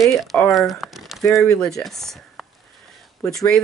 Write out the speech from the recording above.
They are very religious, which Rayven